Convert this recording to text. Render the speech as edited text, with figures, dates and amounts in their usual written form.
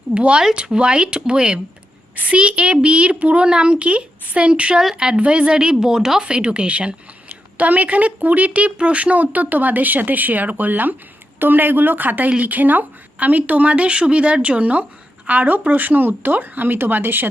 World wide web. সিএবির পুরো নাম কি? Central Advisory Board of Education. তো আমি এখানে 20টি প্রশ্ন উত্তর তোমাদের সাথে শেয়ার করলাম, তোমরা এগুলো খাতায় লিখে নাও। আমি তোমাদের সুবিধার জন্য আরও প্রশ্ন উত্তর আমি তোমাদের সাথে।